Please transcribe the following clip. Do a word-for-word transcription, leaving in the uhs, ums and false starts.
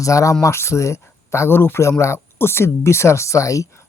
যারা মারছে তাদের উপরে আমরা উচিত বিচার চাই।